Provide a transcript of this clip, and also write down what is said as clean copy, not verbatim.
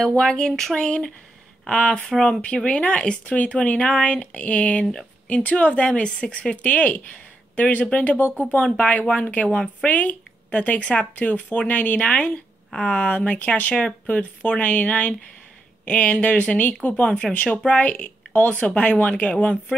Wagon train from Purina is $3.29, and in two of them is $6.58. There is a printable coupon, buy one get one free, that takes up to $4.99. My cashier put $4.99, and there's an e-coupon from ShopRite, also buy one get one free.